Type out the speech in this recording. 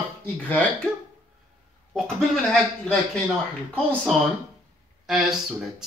Y وقبل من هاد Y كاينه واحد ال consonne S ولا.